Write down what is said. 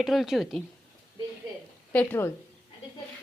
पेट्रोलची होती. पेट्रोल.